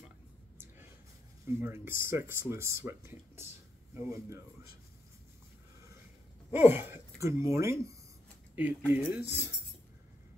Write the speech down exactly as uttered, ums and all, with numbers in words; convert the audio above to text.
I'm wearing sexless sweatpants. No one knows. Oh, good morning. It is